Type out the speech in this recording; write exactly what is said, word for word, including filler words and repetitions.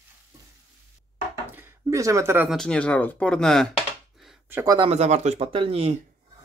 Bierzemy teraz naczynie żaroodporne, przekładamy zawartość patelni.